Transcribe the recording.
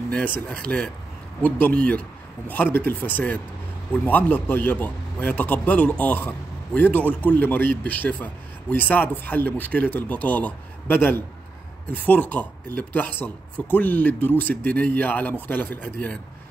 الناس الأخلاق والضمير ومحاربة الفساد والمعاملة الطيبة، ويتقبلوا الآخر ويدعوا لكل مريض بالشفاء ويساعدوا في حل مشكلة البطالة، بدل الفرقة اللي بتحصل في كل الدروس الدينية على مختلف الأديان.